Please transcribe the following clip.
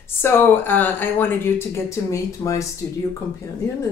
So I wanted you to get to meet my studio companion.